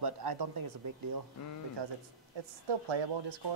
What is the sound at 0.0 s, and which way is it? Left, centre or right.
Speech, right.